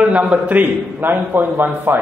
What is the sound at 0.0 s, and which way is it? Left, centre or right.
A man's voice, right.